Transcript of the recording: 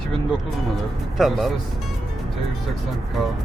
2009 model. Tamam. Mercedes C180K.